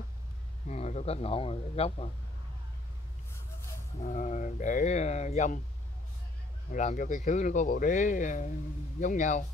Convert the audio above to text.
Tôi cắt ngọn rồi cắt gốc rồi để dâm làm cho cây sứ nó có bộ đế giống nhau.